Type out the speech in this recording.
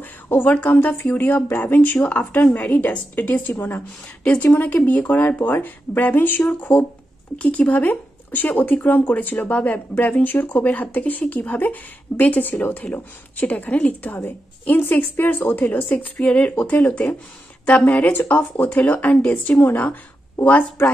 Overcome the fury of Brabantio after marry Desdemona? ডেসডিমোনাকে বিয়ে করার পর ব্র্যাভেনশিওর ক্ষোভ কিভাবে সে অতিক্রম করেছিল বা ব্র্যাভেনশিওর ক্ষোভের হাত থেকে সে কিভাবে বেঁচেছিল ওথেলো, সেটা এখানে লিখতে হবে। In Shakespeare's Othello, শেক্সপিয়ারের ওথেলোতে, the marriage of Othello and Desdemona was